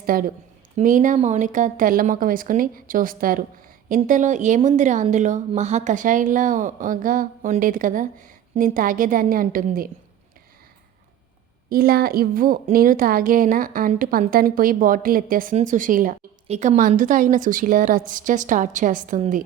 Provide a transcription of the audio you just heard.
మీనా, మౌనిక తెల్ల ముఖం వేసుకుని చూస్తారు. ఇంతలో ఏముందిరా అందులో, మహా కషాయంలాగా ఉండేది కదా, నేను తాగేదాన్ని అంటుంది. ఇలా ఇవ్వు నేను తాగేనా అంటూ పంతానికి పోయి బాటిల్ ఎత్తేస్తుంది సుశీల. ఇక మందు తాగిన సుశీల రచ్చ స్టార్ట్ చేస్తుంది.